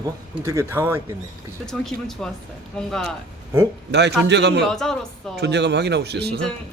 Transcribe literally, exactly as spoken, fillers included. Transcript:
뭐? 그럼 되게 당황했겠네. 그지? 근데 전 기분 좋았어요. 뭔가 어? 나의 같은 존재감을 여자로서 존재감을 확인하고 수 있어서. 인증.